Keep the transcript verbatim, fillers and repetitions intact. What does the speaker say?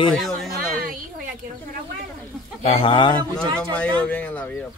Hijo, ya quiero ser abuelo. Ajá. No, no me ha ido bien en la vida.